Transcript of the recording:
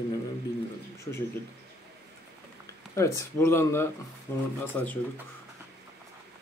Bilmiyorum. Şu şekilde. Evet, buradan da bunu nasıl açıyorduk?